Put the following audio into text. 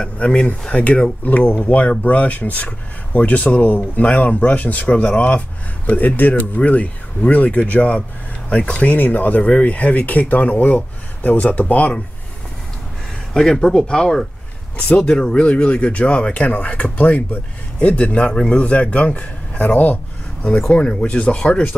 I mean, I get a little wire brush and or just a little nylon brush and scrub that off, but it did a really, really good job on cleaning all the very heavy caked on oil that was at the bottom. Again, PurplePower still did a really, really good job. I cannot complain, but it did not remove that gunk at all on the corner, which is the hardest.